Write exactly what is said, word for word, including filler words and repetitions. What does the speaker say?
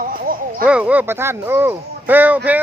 โอ้โอ้ประท่านโอ้เพลเพล.